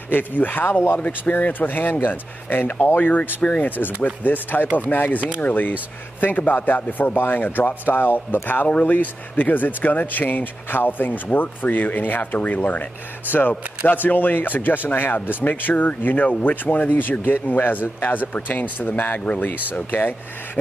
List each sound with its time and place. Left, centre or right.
0.1 s speech: left
0.9 s speech: left